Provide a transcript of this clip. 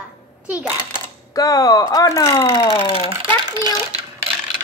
Tiga. Go. Oh no. Duck wheel.